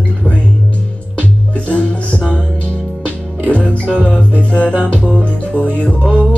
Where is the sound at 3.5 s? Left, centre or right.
Left.